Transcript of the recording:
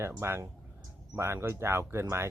บางอันก็ยาวเกินไม้